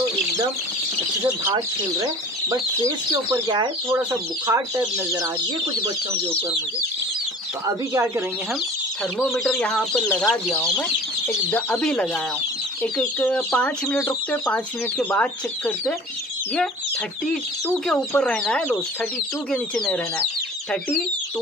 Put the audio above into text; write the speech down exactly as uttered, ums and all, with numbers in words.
एकदम अच्छे से भाग खेल रहे हैं, बट फेस के ऊपर क्या है, थोड़ा सा बुखार टाइप नज़र आ रही है कुछ बच्चों के ऊपर मुझे। तो अभी क्या करेंगे हम, थर्मोमीटर यहाँ पर लगा दिया हूँ मैं, एक अभी लगाया हूँ, एक एक पाँच मिनट रुकते हैं, पाँच मिनट के बाद चेक करते हैं। ये थर्टी टू के ऊपर रहना है दोस्त, थर्टी टू के नीचे नहीं रहना है। Thirty two.